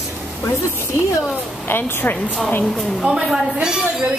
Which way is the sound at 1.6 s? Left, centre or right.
Left.